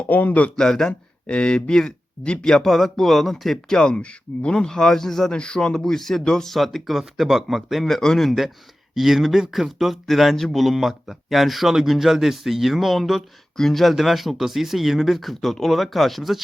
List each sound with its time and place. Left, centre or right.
0.1 s speech: left
0.5 s speech: centre
1.3 s speech: left
2.5 s speech: centre
3.7 s speech: centre
4.5 s speech: centre
5.3 s speech: left; by 7.9 s centre
7.9 s speech: centre
9.0 s speech: centre